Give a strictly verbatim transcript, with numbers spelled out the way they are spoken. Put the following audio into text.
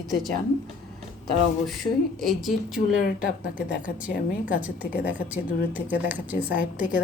নিতে চান তারা অবশ্যই এই জিট জুয়েলারিটা আপনাকে দেখাচ্ছি আমি, কাছের থেকে দেখাচ্ছি, দূরের থেকে দেখাচ্ছি, সাইড থেকে।